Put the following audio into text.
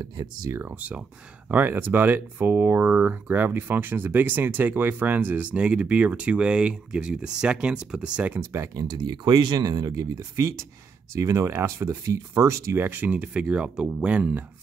It hits 0. So, all right, that's about it for gravity functions. The biggest thing to take away, friends, is negative b over 2a gives you the seconds. Put the seconds back into the equation, and then it'll give you the feet. So even though it asks for the feet first, you actually need to figure out the when.